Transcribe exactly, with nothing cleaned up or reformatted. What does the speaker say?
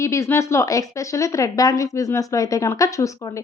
ఈ బిజినెస్లో, especially thread bangles బిజినెస్లో అయితే కనుక చూసుకోండి.